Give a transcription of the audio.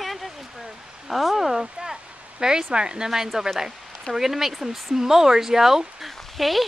Hand doesn't burn. Oh, very smart. And then mine's over there. So we're going to make some s'mores, yo. Okay.